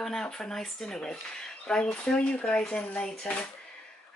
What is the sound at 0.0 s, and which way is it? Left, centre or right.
Speech, centre.